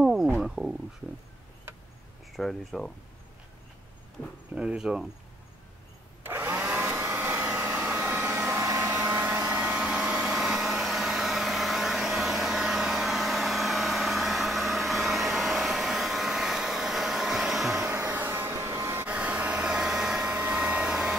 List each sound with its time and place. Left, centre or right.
0.0 s a sound: centre
0.4 s speech: centre
2.3 s speech: centre
4.6 s speech: centre
6.2 s vacuum cleaner: right
7.6 s a sound: right
8.1 s vehicle: right
8.6 s vacuum cleaner: right
9.4 s vacuum cleaner: right
10.3 s vehicle: centre
18.1 s vehicle: right
19.0 s hair dryer: centre
20.3 s hair dryer: centre